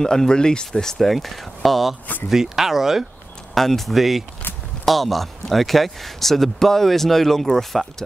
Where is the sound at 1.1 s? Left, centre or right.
Centre.